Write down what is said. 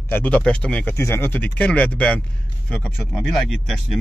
Tehát Budapesten mondjuk a 15. kerületben, fölkapcsoltam a világítást, ugye.